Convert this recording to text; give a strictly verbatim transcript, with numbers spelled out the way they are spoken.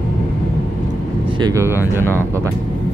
谢谢哥哥，很热闹，拜拜。